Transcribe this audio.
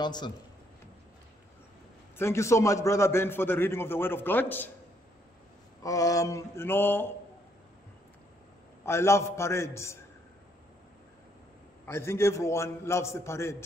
Johnson. Thank you so much, Brother Ben, for the reading of the Word of God. You know, I love parades. I think everyone loves a parade.